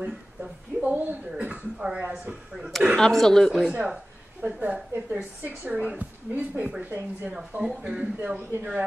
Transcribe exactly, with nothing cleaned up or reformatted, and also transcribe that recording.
The folders are acid free. The folders Absolutely. themselves. But the, if there's six or eight newspaper things in a folder, they'll interact.